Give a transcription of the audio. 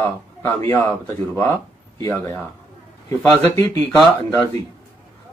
कामयाब तजुर्बा किया गया। हिफाजती टीका अंदाजी।